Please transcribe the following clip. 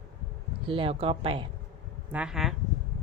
แล้วก็ 8 นะคะ